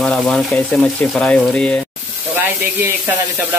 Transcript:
हमारा बन कैसे मच्छी फ्राई हो रही है। तो गाइस देखिए एक साथ अभी सब।